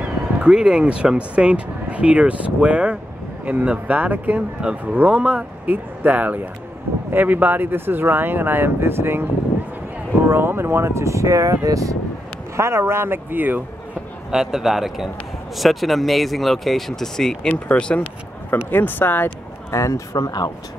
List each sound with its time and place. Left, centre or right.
0.4 s speech: centre
4.6 s a man's voice: centre; by 12.0 s right
12.5 s speech: right
14.3 s a man's voice: centre
17.5 s speech: centre
18.7 s speech: left
19.7 s speech: left